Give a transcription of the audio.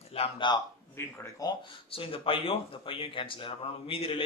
Lambda அப்படின்னு கிடைக்கும். So இந்த பையும் இந்த பையும் கேன்சல் ஆயிரும். அப்புறம் நமக்கு மீதி.